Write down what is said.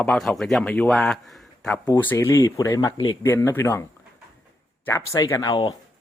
บ่าวเฒ่าก็ย้ำให้อยู่ว่า ถ้าปู่เสรีผู้ใดมักเลขเด่นนะพี่น้อง จับใส่กันเอา